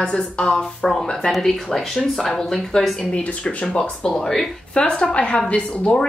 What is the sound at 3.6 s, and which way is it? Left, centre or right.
Speech, left.